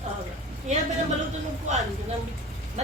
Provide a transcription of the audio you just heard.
Iya ba nang baluton og kuan? Kanang.